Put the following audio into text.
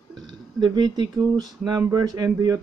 Leviticus, Numbers, and